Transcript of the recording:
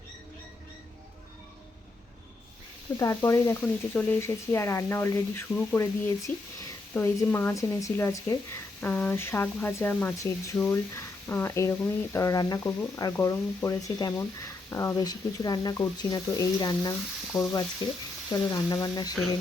তো তারপরেই দেখো নিচে চলে এসেছি আর রান্না অলরেডি শুরু করে দিয়েছি। তো এই যে মাছ এনেছিল আজকে, শাক ভাজা, মাছের ঝোল, এরকমই রান্না করব। আর গরম পড়েছে তেমন বেশি কিছু রান্না করছি না, তো এই রান্না করবো আজকে। চলো রান্না বান্না সেরে।